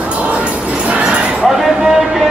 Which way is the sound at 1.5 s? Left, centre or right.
Centre.